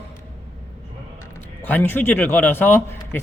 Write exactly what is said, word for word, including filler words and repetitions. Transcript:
관휴지를 걸어서.